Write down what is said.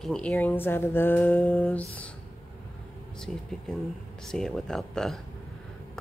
Making earrings out of those. See if you can see it without the